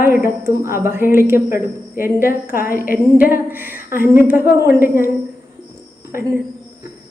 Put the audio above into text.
എല്ലായിടത്തും അവഹേളിക്കപ്പെടും. എന്റെ അനുഭവം കൊണ്ട് ഞാൻ.